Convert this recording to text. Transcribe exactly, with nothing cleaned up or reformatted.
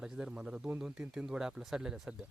जर म्हणलं तर दोन दोन तीन तीन जोड्या आपल्या सडलेल्या सध्या.